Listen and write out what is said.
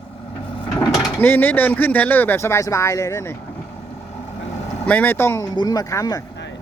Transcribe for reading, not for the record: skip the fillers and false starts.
นี่เดินขึ้นเทรลเลอร์แบบสบายๆเลยด้วยนี่ ไม่ต้องหมุนมาค้ำอ่ะ ใช่